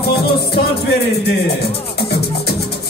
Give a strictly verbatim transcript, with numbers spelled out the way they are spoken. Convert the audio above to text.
Start verildi.